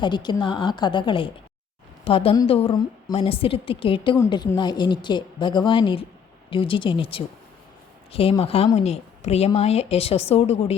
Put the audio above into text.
ഹരിക്കുന്ന ആ കഥകളെ പദംതോറും മനസ്സിരുത്തി കേട്ടുകൊണ്ടിരുന്ന എനിക്ക് ഭഗവാനിൽ രുചി ജനിച്ചു. ഹേ മഹാമുനെ, പ്രിയമായ യശസ്സോടുകൂടി.